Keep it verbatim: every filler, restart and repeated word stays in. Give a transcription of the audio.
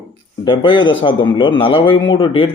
డెబ్బయో దశాబ్దంలో నలభై మూడు డేట్.